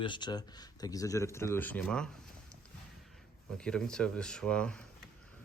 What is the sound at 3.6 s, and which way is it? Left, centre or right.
Speech, centre.